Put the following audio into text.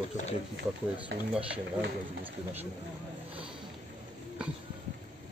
Trke ekipa koje su u našem rangu, ispred našem rangu.